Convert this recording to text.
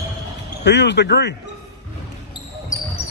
He used the green.